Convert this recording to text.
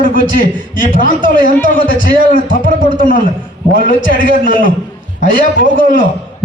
వచ్చి ఈ ప్రాంతంలో ఎంతో కొంత చేయాలని తపన పడుతున్నారు. వాళ్ళు వచ్చి అడిగారు నన్ను, అయ్యా బోగోల్లో